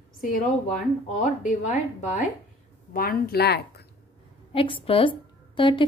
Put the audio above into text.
01 or divide by 1 lakh. Express 35.